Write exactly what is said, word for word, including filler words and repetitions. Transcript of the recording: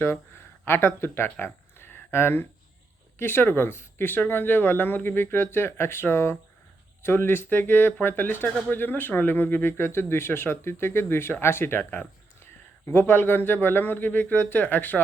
আটাত্তর টাকা। কিশোরগঞ্জ, কিশোরগঞ্জে ব্রয়লার মুরগি বিক্রি হচ্ছে একশো চল্লিশ থেকে পঁয়তাল্লিশ টাকা পর্যন্ত। সোনালী মুরগি বিক্রি হচ্ছে দুইশো সত্তর থেকে দুইশো আশি টাকা। গোপালগঞ্জে ব্রয়লার মুরগি বিক্রি হচ্ছে একশো।